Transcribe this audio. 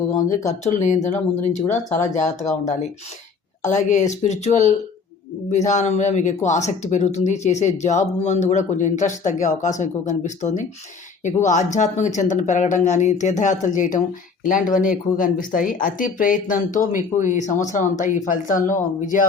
ఉంది. ఖర్చుల నియంత్రణ ముందు నుంచి కూడా చాలా జాగ్రత్తగా ఉండాలి. అలాగే స్పిరిచువల్ విధానంలో మీకు ఎక్కువ ఆసక్తి పెరుగుతుంది. చేసే జాబ్ మందు కూడా కొంచెం ఇంట్రెస్ట్ తగ్గే అవకాశం ఎక్కువ కనిపిస్తుంది. ఎక్కువ ఆధ్యాత్మిక చింతన పెరగడం కానీ, తీర్థయాత్రలు చేయటం ఇలాంటివన్నీ ఎక్కువగా కనిపిస్తాయి. అతి ప్రయత్నంతో మీకు ఈ సంవత్సరం అంతా ఈ ఫలితాల్లో విజయ.